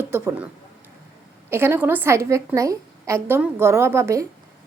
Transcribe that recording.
গুরুত্বপূর্ণ। এখানে কোনো সাইড এফেক্ট নাই, একদম ঘরোয়াভাবে।